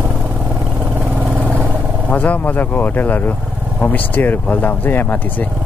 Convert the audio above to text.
मजा मजाको होटलहरू, होमस्टेहरू खोल्दा हुन्छ यहाँ माथि चाहिँ।